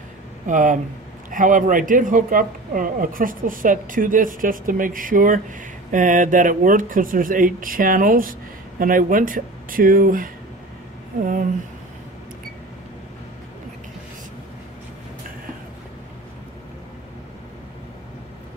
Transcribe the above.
However, I did hook up a crystal set to this just to make sure that it worked, because there's 8 channels. And I went to